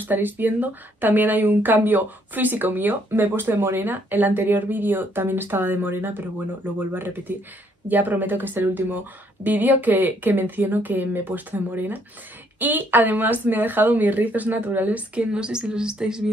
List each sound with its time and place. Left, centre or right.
0.0 s speech: right; by 16.3 s centre